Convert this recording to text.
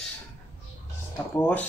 Tapos,